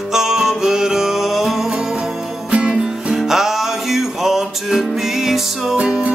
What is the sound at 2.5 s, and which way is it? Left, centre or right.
Music, right.